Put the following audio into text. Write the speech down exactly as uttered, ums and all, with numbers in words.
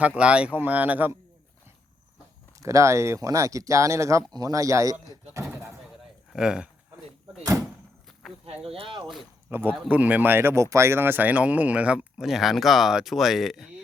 ทักไลน์เข้ามานะครับ ก็ได้หัวหน้ากิจจานี่แหละครับ หัวหน้าใหญ่ เออ ระบบรุ่นใหม่ๆ ระบบไฟก็ต้องอาศัยน้องนุ่งนะครับบริหารก็ช่วย